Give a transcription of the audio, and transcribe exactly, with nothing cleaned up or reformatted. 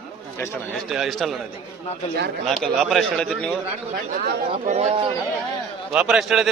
ಎಷ್ಟಣ್ಣ, ಎಷ್ಟು ಎಷ್ಟಲ್ಲ ಅಣ್ಣ ಇದು? ನಾಲ್ಕಲ್ಲಿ. ವ್ಯಾಪಾರ ಎಷ್ಟು ಹೇಳಿದ್ರಿ ನೀವು? ವ್ಯಾಪಾರ ಎಷ್ಟು ಹೇಳಿದ್ರಿ?